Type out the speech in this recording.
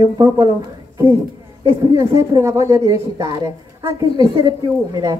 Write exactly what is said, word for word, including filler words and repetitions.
È un popolo che esprime sempre la voglia di recitare, anche il mestiere più umile.